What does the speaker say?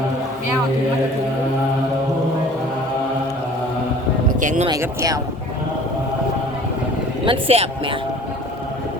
แมวถุงมันจะถุง แกงหน่อไม้กับแก้ว มันแซ่บแหม